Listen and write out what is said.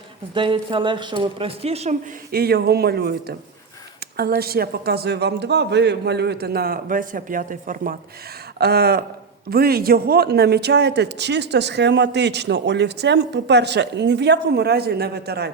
Здається легшим і простішим, і його малюєте. Але ж я показую вам два, ви малюєте на весь А5 формат. Ви його намічаєте чисто схематично олівцем. По-перше, ні в якому разі не витирайте.